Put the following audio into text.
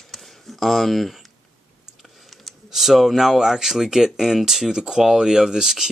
So now we'll actually get into the quality of this